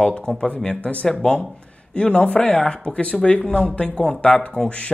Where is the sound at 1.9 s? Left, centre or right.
Left.